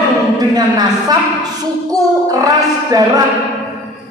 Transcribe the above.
Dengan nasab, suku, ras, darah.